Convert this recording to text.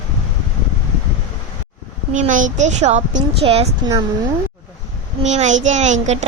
మేమైతే షాపింగ్ చేస్తున్నాము. మేమైతే వెంకట.